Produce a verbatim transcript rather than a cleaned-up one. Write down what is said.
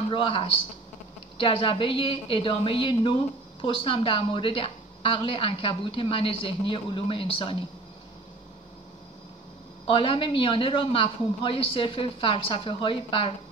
همراه است. جذبه ادامه نه پستم در مورد عقل عنکبوت من ذهنی علوم انسانی. عالم میانه را مفهوم های صرف فلسفه های بر.